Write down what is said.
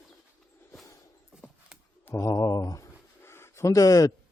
아, 손대.